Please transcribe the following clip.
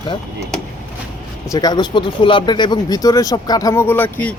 হ্যাঁ। জি। আচ্ছা, কাগজপত্র ফুল আপডেট এবং ভিতরের সব কাঠামোগুলো কি?